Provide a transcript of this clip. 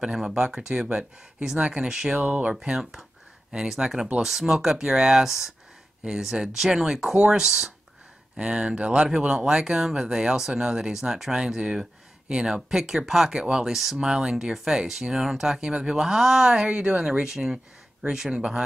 Him a buck or two, but he's not going to shill or pimp, and he's not going to blow smoke up your ass. He's generally coarse, and a lot of people don't like him, but they also know that he's not trying to, you know, pick your pocket while he's smiling to your face. You know what I'm talking about? People, hi, how are you doing? They're reaching behind.